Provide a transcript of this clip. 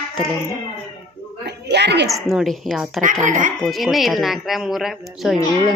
ತಲೆಯಿಂದ. ನೋಡಿ ಯಾವ ಥರ ಕ್ಯಾಮ್ರಾ ಪೋಸ್ ಕೊಡ್ತಾರೆ. ಸೊ ಇವಳು.